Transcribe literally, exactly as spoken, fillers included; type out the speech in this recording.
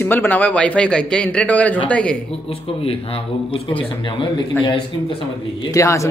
Symbol बना हुआ है वाईफाई का, क्या इंटरनेट वगैरह जुड़ता है क्या? उ- उसको भी, हाँ, वो उसको भी समझाऊंगा, लेकिन ये आइसक्रीम का समझ लीजिए। हाँ।